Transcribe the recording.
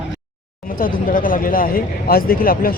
कामाचा धुमधडाका लागलेला आहे. आज देखील आपल्या.